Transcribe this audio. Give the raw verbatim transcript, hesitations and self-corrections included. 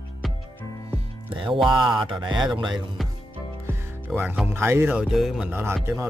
Đẻ quá trời đẻ trong đây luôn. Các bạn không thấy thôi chứ mình nói thật chứ nó.